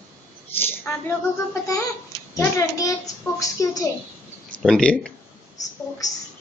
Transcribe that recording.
आप लोगों को पता है क्या 28 स्पोक्स क्यों थे? 28 स्पोक्स।